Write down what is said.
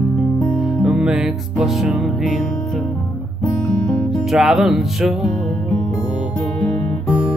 Who makes passion into traveling show.